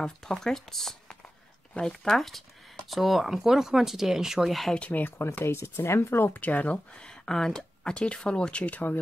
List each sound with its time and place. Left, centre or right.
0.0 s speech: centre
4.7 s speech: left
5.2 s speech: left
6.4 s speech: left